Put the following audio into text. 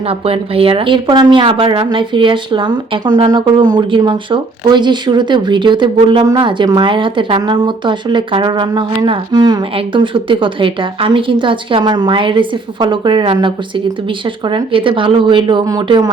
আপু এন্ড ভাইয়ারা। এরপর আমি আবার রান্নায় ফিরে আসলাম। এখন রান্না করব মুরগির মাংস। ওই যে শুরুতে ভিডিওতে বললাম না যে মায়ের হাতে রান্নার মতো আসলে কারো রান্না হয় না, একদম সত্যি কথা এটা। আমি কিন্তু আজকে আমার মায়ের রেসিপি ফলো করে রান্না করছি, কিন্তু বিশ্বাস করেন এতে ভালো হইলেও মোটেও।